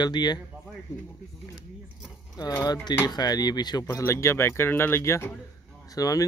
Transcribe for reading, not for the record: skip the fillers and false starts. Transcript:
कर दी है। तेरी खैर, ये पीछे ऊपर से लग गया, बैक का डंडा लग गया। सलमान।